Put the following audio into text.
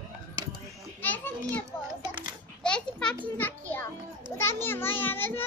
Essa é a minha bolsa desse patins aqui, ó. O da minha mãe é a mesma.